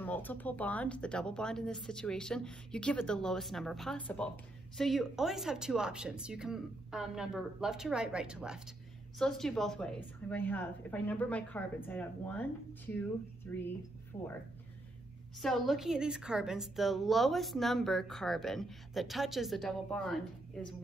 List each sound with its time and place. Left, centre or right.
0.0 s a woman's voice: centre
15.4 s a woman's voice: centre